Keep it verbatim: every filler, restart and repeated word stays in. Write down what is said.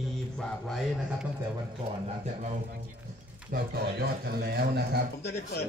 มีฝากไว้นะครับ ตั้งแต่วันก่อนหลังจากเรา เราต่อยอดกันแล้วนะครับ ผมจะได้เปิด